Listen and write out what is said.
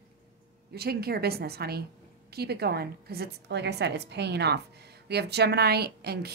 You're taking care of business, honey. Keep it going, because it's, like I said, it's paying off. We have Gemini and